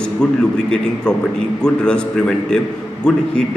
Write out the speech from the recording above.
Good lubricating property, good rust preventive, good heat.